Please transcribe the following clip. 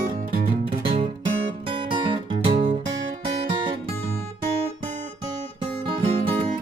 (no speech)